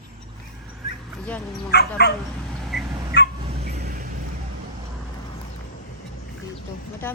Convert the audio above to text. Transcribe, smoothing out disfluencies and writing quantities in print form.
Ayan, yung mga damo. Dito. Madami.